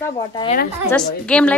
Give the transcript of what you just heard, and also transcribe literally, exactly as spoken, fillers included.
हटाएर जस्ट गेमलाई।